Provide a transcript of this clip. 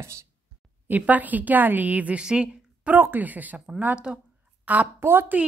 Υπάρχει και άλλη είδηση πρόκλησης από ΝΑΤΟ. Από ό,τι